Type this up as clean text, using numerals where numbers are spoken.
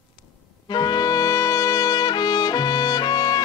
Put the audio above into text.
(no speech)